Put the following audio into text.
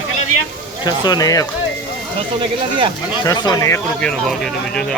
601. 600 ને કેટલા થયા? 601 રૂપિયાનો ભાવ છે, તમે જોશો.